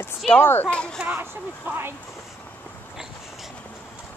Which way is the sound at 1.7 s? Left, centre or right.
Right.